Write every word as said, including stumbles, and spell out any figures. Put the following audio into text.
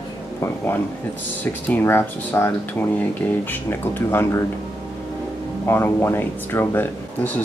Point one. It's sixteen wraps a side of twenty-eight gauge nickel two hundred on a one eighth drill bit. This is